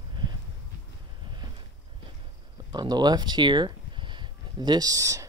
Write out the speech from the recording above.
On the left here, this